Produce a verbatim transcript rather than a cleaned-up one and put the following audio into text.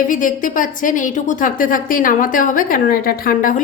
Gravy দেখতে পাচ্ছেন, এইটুকু থাকতে থাকতেই নামাতে হবে, কেননা এটা ঠান্ডা হলে।